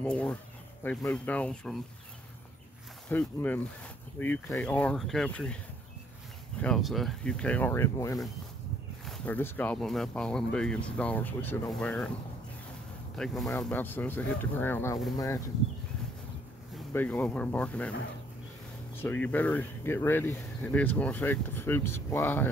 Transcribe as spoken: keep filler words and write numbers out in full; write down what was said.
More. They've moved on from Putin and the U K R country because uh, U K R isn't winning. They're just gobbling up all them billions of dollars we sent over there and taking them out about as soon as they hit the ground, I would imagine. There's a beagle over there barking at me. So you better get ready. It is gonna affect the food supply.